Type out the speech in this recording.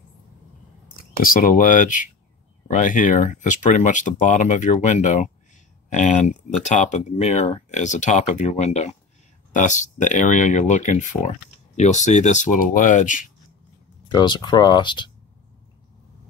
This little ledge right here is pretty much the bottom of your window, and the top of the mirror is the top of your window. That's the area you're looking for. You'll see this little ledge goes across.